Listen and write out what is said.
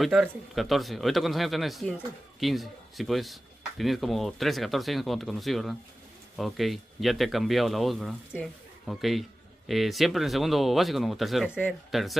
14. 14. ¿Ahorita cuántos años tenés? 15. 15, sí pues. Tienes como 13, 14 años cuando te conocí, ¿verdad? Ok, ya te ha cambiado la voz, ¿verdad? Sí. Ok. ¿Siempre en el segundo básico, no? ¿Tercero? Tercero. Tercero.